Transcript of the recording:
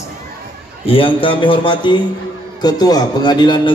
Yang kami hormati Ketua Pengadilan